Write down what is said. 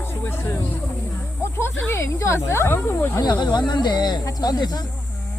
수고했어요. 조선생님 이제 왔어요? 아니, 아까 왔는데 딴 데 있었어.